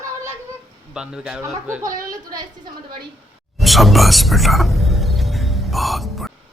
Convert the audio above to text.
লাগবে। বান্ধবীকে আইবুড়ো ভাত আমার খুব ভালো লাগলো তোরা এসেছিস আমাদের বাড়ি। शाबाश बेटा।